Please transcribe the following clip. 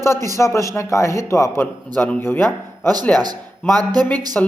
तिसरा प्रश्न काय आहे तो आपण जाणून घेऊया. असल्यास माध्यमिक.